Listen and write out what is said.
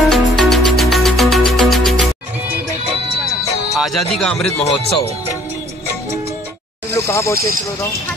आज़ादी का अमृत महोत्सव। हम लोग कहाँ पहुँचे चलो बताओ।